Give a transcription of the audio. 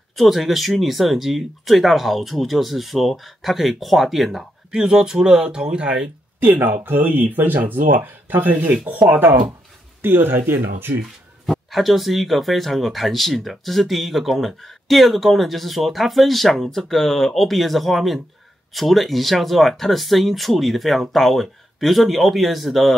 做成一个虚拟摄影机，最大的好处就是说，它可以跨电脑。比如说，除了同一台电脑可以分享之外，它可以跨到第二台电脑去，它就是一个非常有弹性的。这是第一个功能。第二个功能就是说，它分享这个 OBS 画面，除了影像之外，它的声音处理的非常到位。比如说，你 OBS 的。